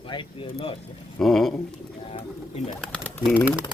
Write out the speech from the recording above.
White નર છે. હા. ફિમેલ. હમ.